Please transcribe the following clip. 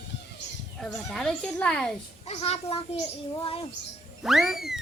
વધારે કેટલા આવ્યો છે? 7 લાખ એવો આવ્યો. હા.